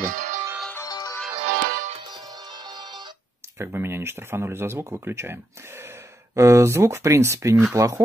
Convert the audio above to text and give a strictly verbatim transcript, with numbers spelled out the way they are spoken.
Как бы меня не штрафанули за звук, выключаем. Звук, в принципе, неплохой.